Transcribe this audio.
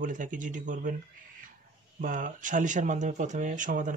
বলে থাকি, জিডি করবেন বা সালিশের মাধ্যমে প্রথমে সমাধান।